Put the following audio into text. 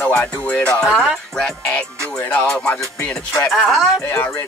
I do it all. Yeah. Rap, act, do it all. I just be in the trap. They already.